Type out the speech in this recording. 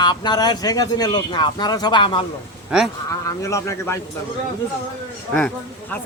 আপনারা শেখ হাসিনার লোক না, আপনারা সবাই আমার লোক। হ্যাঁ। আমি হলো আপনাকে ভাই প্রধান, বুঝেছেন? হ্যাঁ।